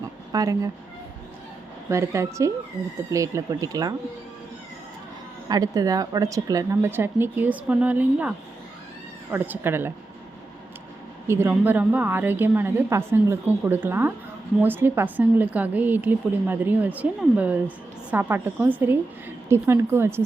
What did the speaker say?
பாருங்கள், வறுத்தாச்சு, எடுத்து பிளேட்டில் கொட்டிக்கலாம். அடுத்ததாக உடச்சக்கடலை, நம்ம சட்னிக்கு யூஸ் பண்ணோம் இல்லைங்களா, உடச்சக்கடலை. இது ரொம்ப ரொம்ப ஆரோக்கியமானது, பசங்களுக்கும் கொடுக்கலாம். மோஸ்ட்லி பசங்களுக்காக இட்லி பொடி மாதிரியும் வச்சு நம்ம சாப்பாட்டுக்கும் சரி டிஃபனுக்கும் வச்சு.